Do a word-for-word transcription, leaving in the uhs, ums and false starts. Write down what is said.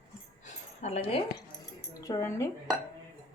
అలాగే చూడండి.